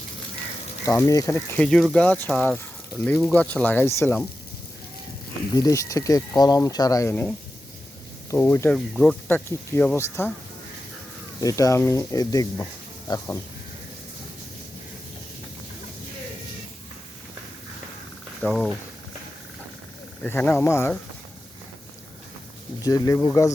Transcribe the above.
তো আমি এখানে খেজুর গাছ আর লেবু গাছ লাগাইছিলাম বিদেশ থেকে কলম চারা এনে। তো ওইটার গ্রোথটা কি কি অবস্থা এটা আমি দেখব এখন। তো এখানে আমার যে লেবু গাছ।